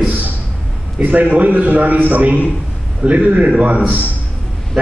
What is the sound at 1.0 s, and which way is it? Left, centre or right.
A man's voice, right.